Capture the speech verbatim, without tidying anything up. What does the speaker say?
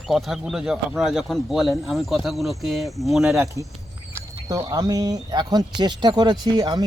কথাগুলো আপনারা যখন বলেন আমি কথাগুলোকে মনে রাখি। তো আমি এখন চেষ্টা করেছি আমি।